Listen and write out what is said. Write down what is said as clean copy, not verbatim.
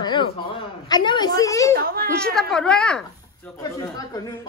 I never see. Kuv tsis tau pom dua na.